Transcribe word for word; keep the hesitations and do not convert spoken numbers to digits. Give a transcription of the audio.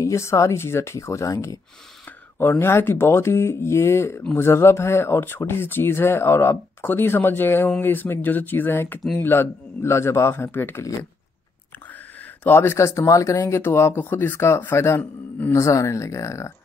ये सारी चीज़ें ठीक हो जाएंगी। और निहायत ही बहुत ही ये मुजर्रब है और छोटी सी चीज़ है और आप खुद ही समझ गए होंगे इसमें जो जो चीज़ें हैं कितनी ला लाजवाब हैं पेट के लिए। तो आप इसका इस्तेमाल करेंगे तो आपको ख़ुद इसका फ़ायदा नज़र आने लगेगा।